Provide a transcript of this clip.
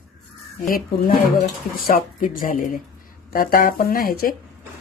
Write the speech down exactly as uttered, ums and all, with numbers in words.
हे पूर्ण हे बघा किती सॉफ्ट पीठ झालेले. तर आता आपण ना ह्याचे.